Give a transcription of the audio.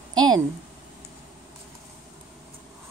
N.